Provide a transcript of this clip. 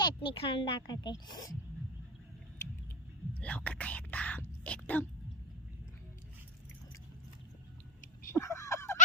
चटणी खाऊन दाखवते. लवकर काय, एकदम एकदम.